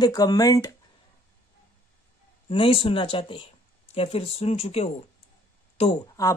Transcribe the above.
Comment नहीं सुनना चाहते या फिर सुन चुके हो तो आप।